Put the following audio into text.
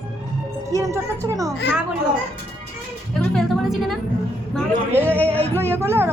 কি এরকম চটকাচ্ছ কেন? মা বললো এগুলো ফেলতে বলেছিলে না? মা। এইগুলো ইয়ে করলে।